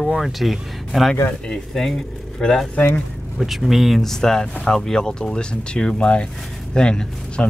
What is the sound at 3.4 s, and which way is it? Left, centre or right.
Speech, centre.